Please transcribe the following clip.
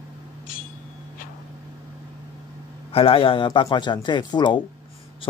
係啦，又有八卦陣，即係俘虜。